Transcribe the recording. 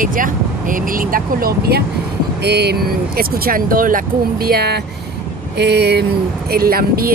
Bella, mi linda Colombia, escuchando la cumbia, el ambiente.